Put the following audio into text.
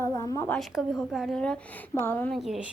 Bağlanma, başka bir hoparlöre bağlama girişi.